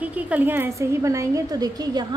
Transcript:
की कलियां ऐसे ही बनाएंगे। तो देखिए यहाँ।